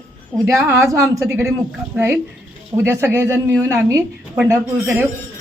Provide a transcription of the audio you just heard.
उद्या आज आमचं तिकडे मुक्काम राहील. उद्या सगळेजण मिळून आम्ही पंढरपूरकडे.